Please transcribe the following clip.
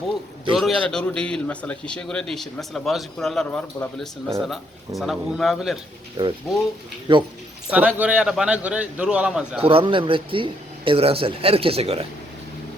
Bu doğru ya da doğru değil mesela kişiye göre değişir. Mesela bazı kurallar var bulabilirsin mesela sana uymayabilir. Evet. Bu Yok. sana göre ya da bana göre doğru olamaz yani. Kur'an'ın emrettiği evrensel, herkese göre.